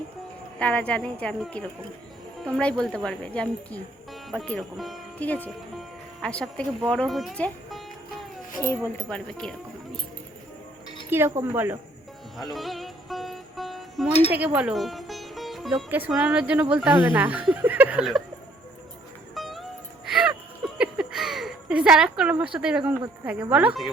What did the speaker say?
তারা জানে যে আমি কীরকম। তোমরাই বলতে পারবে যে আমি কী বা কীরকম, ঠিক আছে? আর সব থেকে বড় হচ্ছে এই বলতে পারবে কীরকম আমি। কীরকম বলো? ভালো। মন থেকে বলো, লোককে শোনানোর জন্য বলতে হবে না। ভালো। সারাক্ষণ আমার সাথে এরকম করতে থাকে, বলো। থেকে।